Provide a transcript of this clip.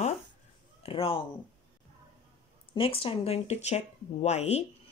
Are wrong. Next, I'm going to check Y.